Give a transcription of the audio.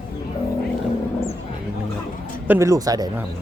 ครับ นิดนึงครับเพิ่นเป็นลูกสายใดเนาะครับ